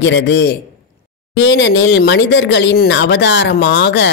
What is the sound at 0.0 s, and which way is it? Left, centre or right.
Speech, left.